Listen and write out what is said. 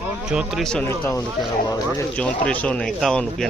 3451 રૂપિયાનો ભાવ છે, 3451 રૂપિયા.